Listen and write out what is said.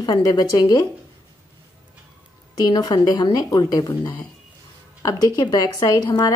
फंदे बचेंगे, तीनों फंदे हमने उल्टे बुनना है। अब देखिए बैक साइड हमारा।